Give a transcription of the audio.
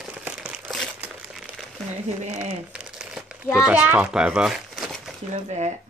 Do you know who it is? The best pop ever. Do you love it?